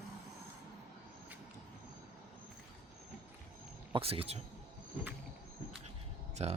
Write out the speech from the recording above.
빡세겠죠. 자,